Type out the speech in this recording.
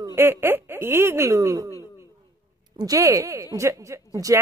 I, igloo. J, J,